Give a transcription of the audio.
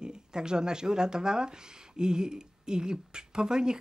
Także ona się uratowała i po wojnie.